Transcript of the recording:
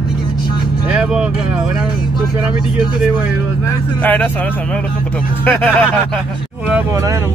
Yeah, but when I go for the girl today, boy, it was nice. Alright, that's all. I'm gonna fuck it up. Hold on, going on.